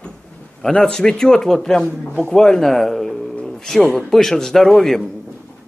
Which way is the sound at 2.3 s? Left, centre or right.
Centre.